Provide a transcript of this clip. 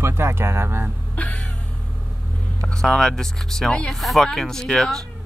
Pas à la caravane. Ça ressemble à la description. Là, il y a sa Fucking femme qui est sketch. Genre,